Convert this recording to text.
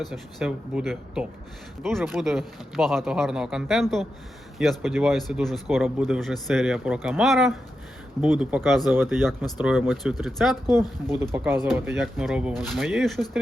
Що все буде топ. Дуже буде багато гарного контенту. Я сподіваюся, дуже скоро буде вже серія про Камара. Буду показувати, як ми строїмо цю тридцятку. Буду показувати, як ми робимо з моєю.